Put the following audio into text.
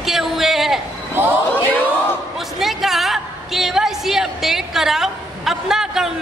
के हुए हैं। उसने कहा KYC update कराओ, अपना अकाउंट।